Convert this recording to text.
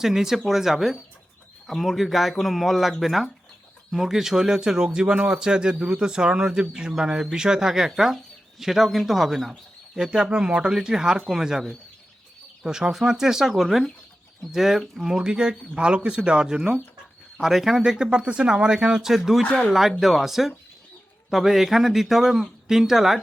নিচে পড়ে যাবে, আর মুরগির গায়ে কোনো মল লাগবে না। মুরগির শরীরে হচ্ছে রোগ জীবাণু হচ্ছে যে দ্রুত ছড়ানোর যে মানে বিষয় থাকে একটা, সেটাও কিন্তু হবে না। এতে আপনার মর্টালিটির হার কমে যাবে। তো সবসময় চেষ্টা করবেন যে মুরগিকে ভালো কিছু দেওয়ার জন্য। আর এখানে দেখতে পারতেছেন আমার এখানে হচ্ছে দুইটা লাইট দেওয়া আছে, তবে এখানে দিতে হবে তিনটা লাইট।